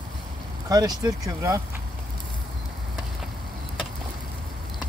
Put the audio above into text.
Karıştır Kübra.